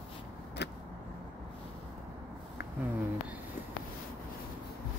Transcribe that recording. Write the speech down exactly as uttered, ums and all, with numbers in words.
Hmm.